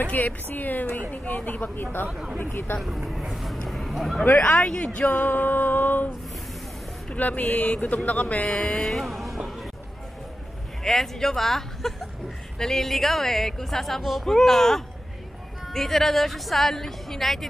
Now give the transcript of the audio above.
KFC eh, waiting eh. Hindi pa kita. Hindi kita. Where are you, Jove? Lami, gutom na kami. Eh, si Jove ah. Naliligaw eh. Kung saan saan pupunta. Dito na daw siya sa United.